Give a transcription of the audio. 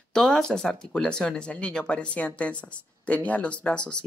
Todas las articulaciones del niño parecían tensas. Tenía los brazos y